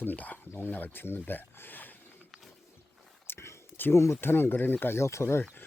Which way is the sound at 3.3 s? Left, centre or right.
Left.